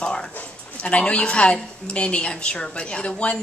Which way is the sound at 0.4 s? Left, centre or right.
Left.